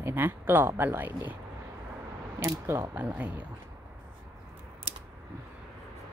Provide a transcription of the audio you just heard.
นะกรอบอร่อยดี ยังกรอบอร่อยอยู่